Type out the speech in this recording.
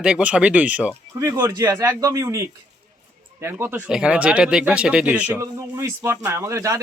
দেখবো সবই 200। খুবই গর্জিয়াস, একদম ইউনিক। দেখেন কত সুন্দর। আর এখানে যেটা দেখবেন এগুলো কিন্তু একদম fresh, সেটাই 200। এগুলো কিন্তু কোনো স্পট না আমাদের যা।